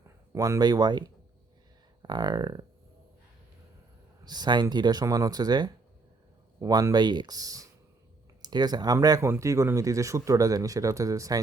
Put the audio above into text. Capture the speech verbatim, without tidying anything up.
One by Y, R sine theta সমান হচ্ছে যে one by x, ঠিক আছে? আমরা এখন ত্রিকোণমিতি যে সূত্রটা জানি, সেটা হচ্ছে যে সাইন।